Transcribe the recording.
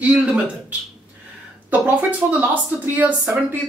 Yield method. The profits for the last 3 years 70,